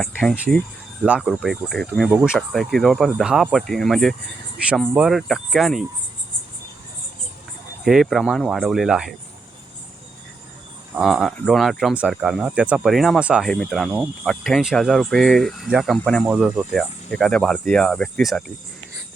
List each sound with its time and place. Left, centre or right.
0.0 s speech: centre
7.9 s speech: centre
10.9 s speech: centre